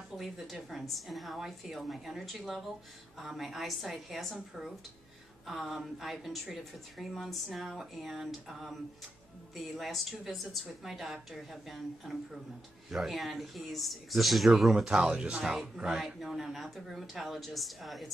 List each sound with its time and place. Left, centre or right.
0.2 s a woman's voice: centre
5.5 s a woman's voice: centre
15.0 s a woman's voice: centre